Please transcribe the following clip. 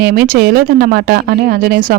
ఏమీ చేయలేదన్నమాట అని ఆంజనేయ స్వామి.